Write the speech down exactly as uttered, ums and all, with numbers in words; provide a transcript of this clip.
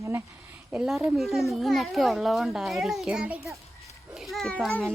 അങ്ങനെ എല്ലാവരുടെയും വീട്ടിൽ മീനൊക്കെ ഉള്ളതുകൊണ്ടായിരിക്കും ഇപ്പം അങ്ങനെ.